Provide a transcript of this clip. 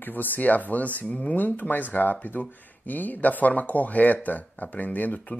Que você avance muito mais rápido e da forma correta, aprendendo tudo.